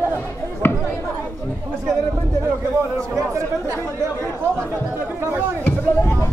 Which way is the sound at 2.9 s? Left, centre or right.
Right.